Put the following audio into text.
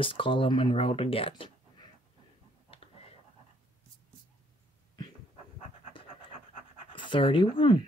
Column and row to get. 31.